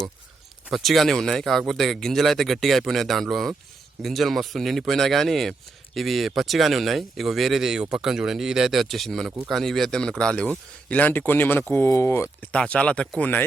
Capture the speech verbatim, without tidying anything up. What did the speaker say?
పచ్చిగానే ఉన్నాయి. కాకపోతే గింజలు అయితే గట్టిగా అయిపోయినాయి. దాంట్లో గింజలు మస్తు నిండిపోయినా కానీ ఇవి పచ్చిగానే ఉన్నాయి. ఇగో వేరేది ఇగో పక్కన చూడండి, ఇదైతే వచ్చేసింది మనకు. కానీ ఇవి అయితే మనకు రాలేవు. ఇలాంటి కొన్ని మనకు చాలా తక్కువ ఉన్నాయి.